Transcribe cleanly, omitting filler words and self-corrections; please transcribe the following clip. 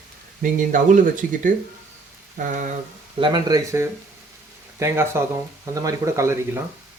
நீங்கள் இந்த அவலை வச்சுக்கிட்டு லெமன் ரைஸு, தேங்காய் சாதம் அந்த மாதிரி கூட கலரிக்கலாம்.